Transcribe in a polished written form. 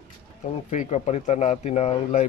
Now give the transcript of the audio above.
Itong fake, papalitan natin ng live.